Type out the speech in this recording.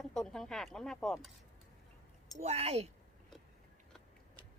ทั้งต้นทั้งหากมันมาพร้อม ว้าย